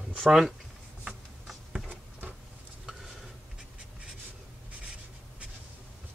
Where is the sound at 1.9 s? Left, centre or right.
Right.